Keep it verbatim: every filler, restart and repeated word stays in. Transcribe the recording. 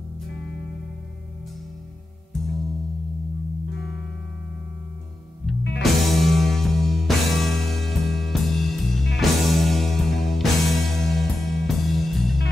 (no speech)